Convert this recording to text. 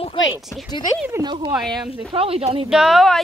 Wait, do they even know who I am? They probably don't even know. No, I